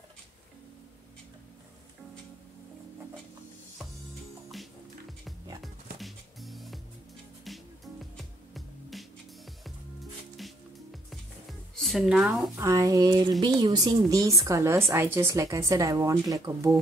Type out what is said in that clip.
So now I'll be using these colors. I just, like I said, I want like a boho.